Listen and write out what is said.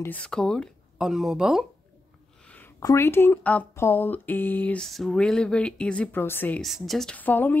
Discord on mobile. Creating a poll is really very easy process. Just follow me.